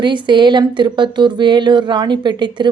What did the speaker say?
Salem, Tirupattur, Vellore, Ranipet,